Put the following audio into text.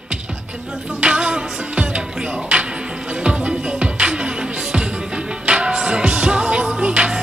I can run for miles and never breathe. I understood. So show me.